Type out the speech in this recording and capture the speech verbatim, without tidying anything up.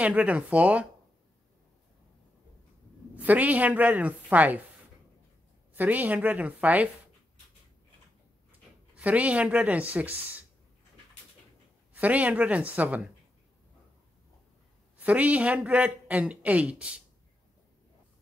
Hundred and four, three hundred and five, three hundred and five, three hundred and six, three hundred and seven, three hundred and eight.